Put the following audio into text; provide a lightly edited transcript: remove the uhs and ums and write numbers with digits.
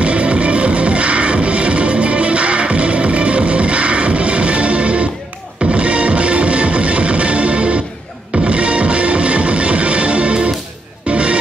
(no speech)